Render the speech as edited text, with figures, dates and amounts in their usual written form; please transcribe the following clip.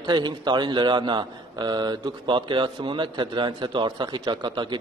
Եթե 5 տարին լրանա, դուք պատկերացում ունեք, թե դրանից հետո Արցախի ճակատագիրը։